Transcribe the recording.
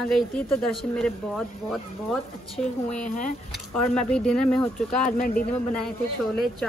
गई थी तो दर्शन मेरे बहुत बहुत बहुत अच्छे हुए हैं। और मैं भी डिनर में हो चुका। आज मैं डिनर में बनाए थे छोले।